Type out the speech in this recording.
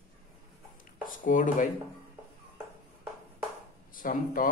Scored by some top.